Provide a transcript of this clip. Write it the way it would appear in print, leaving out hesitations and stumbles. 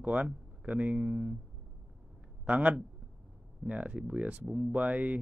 Kuan kaning tangad nya, sibuyas bombay.